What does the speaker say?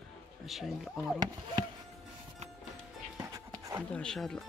20 الاورو، عنده 10.